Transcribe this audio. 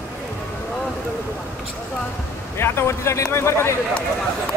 हे आता वरती चढले.